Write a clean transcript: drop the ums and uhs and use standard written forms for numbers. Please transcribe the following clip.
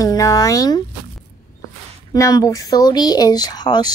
9. Number 30 is